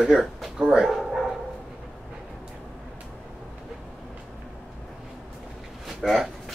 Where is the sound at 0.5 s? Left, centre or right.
Centre.